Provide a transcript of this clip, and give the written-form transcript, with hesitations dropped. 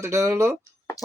এটা হলো।